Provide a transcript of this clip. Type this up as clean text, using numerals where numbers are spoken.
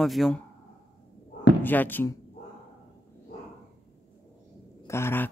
Avião. Jatinho. Caraca.